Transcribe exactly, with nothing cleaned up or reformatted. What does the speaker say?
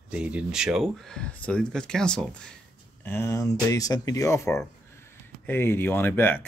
They didn't show, so it got canceled. And they sent me the offer. Hey, do you want it back?